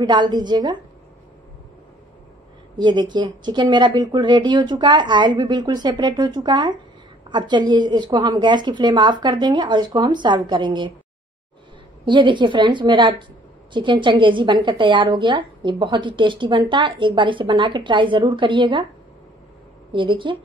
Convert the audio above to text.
भी डाल दीजिएगा। ये देखिए चिकन मेरा बिल्कुल रेडी हो चुका है, ऑयल भी बिल्कुल सेपरेट हो चुका है। अब चलिए इसको हम गैस की फ्लेम ऑफ कर देंगे और इसको हम सर्व करेंगे। ये देखिए फ्रेंड्स, मेरा चिकन चंगेजी बनकर तैयार हो गया। ये बहुत ही टेस्टी बनता है, एक बार इसे बना के ट्राई ज़रूर करिएगा। ये देखिए।